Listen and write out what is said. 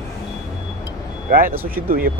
Right? That's what you do. You